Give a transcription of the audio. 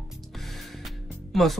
まあ、